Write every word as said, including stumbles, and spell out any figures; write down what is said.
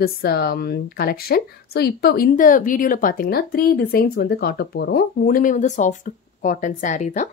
This collection. So இப்போ இந்த வீடியோவில் பார்த்தீங்கன்னா த்ரீ டிசைன்ஸ் வந்து காட்ட போகிறோம். மூணுமே வந்து soft cotton saree தான்.